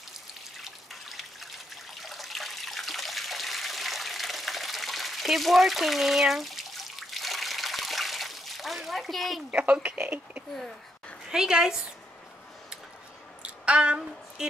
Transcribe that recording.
Keep working, Ian. I'm working. Okay. Hey guys. It